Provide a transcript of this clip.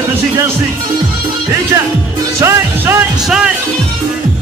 Bijî gençlik. Peki. Çay, çay, çay.